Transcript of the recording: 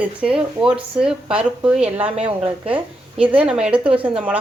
Oats, பருப்பு எல்லாமே உங்களுக்கு. இது நம்ம எடுத்து வச்சிருந்த மிளகா.